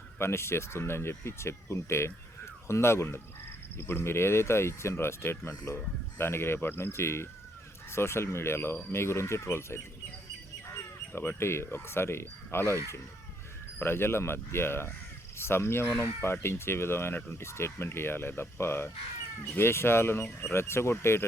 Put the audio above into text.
Punish చేస్తుంది అని చెప్పి చెప్పుంటే హుందాగుండదు. ఇప్పుడు మీరు ఏదైతే ఇచ్చిండ్రో ఆ స్టేట్మెంట్లో, దానికి రేపటి నుంచి సోషల్ మీడియాలో మీ గురించి ట్రోల్స్ అవుతుంది. కాబట్టి ఒకసారి ఆలోచించండి. ప్రజల మధ్య సంయమనం పాటించే విధమైనటువంటి స్టేట్మెంట్లు ఇవ్వాలి తప్ప ద్వేషాలను రెచ్చగొట్టేట.